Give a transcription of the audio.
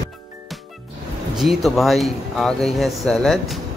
जी तो भाई आ गई है सैलड।